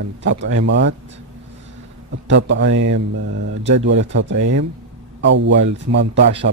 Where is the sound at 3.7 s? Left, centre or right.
Right.